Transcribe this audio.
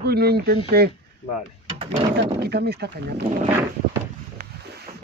Y no intente. Vale. Quítame esta caña.